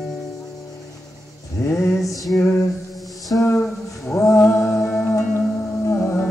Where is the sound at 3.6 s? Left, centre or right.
Centre.